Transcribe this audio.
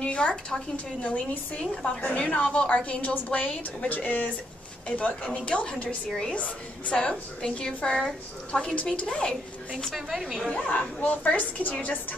New York talking to Nalini Singh about her new novel, Archangel's Blade, which is a book in the Guild Hunter series. So, thank you for talking to me today. Thanks for inviting me. Yeah. Well, first, could you just